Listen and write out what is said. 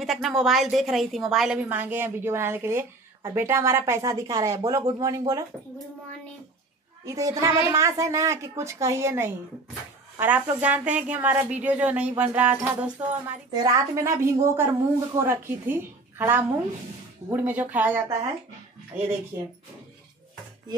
अभी तक ना मोबाइल देख रही थी, मोबाइल अभी मांगे हैं वीडियो बनाने के लिए। और बेटा हमारा पैसा दिखा रहा है। बोलो गुड मॉर्निंग बोलो। Good morning. ये तो इतना बदमाश है ना कि कुछ कहिए नहीं। और आप लोग जानते हैं कि हमारा वीडियो जो नहीं बन रहा था दोस्तों, हमारी तो रात में ना भिगो कर मूंग को रखी थी, खड़ा मूंग गुड़ में जो खाया जाता है। ये देखिए।